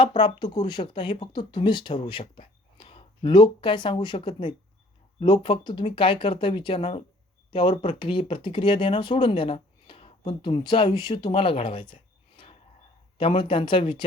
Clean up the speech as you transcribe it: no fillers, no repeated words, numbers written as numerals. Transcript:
प्राप्त करू शकता हे फक्त तुम्हीच ठरवू शकता. लोक काय सांगू शकत नाहीत. लोक फक्त तुम्ही काय करता विचारणार, त्यावर प्रतिक्रिया देणार, सोडून देणार. पण तुमचं आयुष्य तुम्हाला घडवायचं आहे. त्यामुळे त्यांचा विचार.